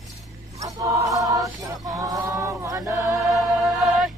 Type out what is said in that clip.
Apa sa khou anei.